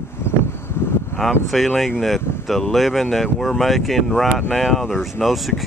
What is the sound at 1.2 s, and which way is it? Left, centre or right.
Speech, centre.